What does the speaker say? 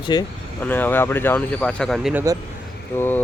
છે અને હવે આપણે જવાનું છે પાછા ગાંધીનગર. તો.